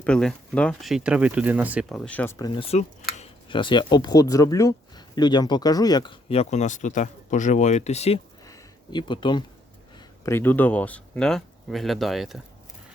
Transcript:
Пили, да? Ще й трави туди насипали. Зараз принесу. Зараз я обход зроблю, людям покажу, як у нас тут поживають усі. І потім прийду до вас. Да? Виглядаєте.